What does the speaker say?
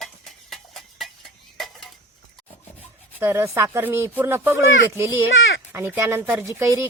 तर साखर मी पूर्ण पगळून घेतलेली आहे आणि त्यानंतर जी कैरी.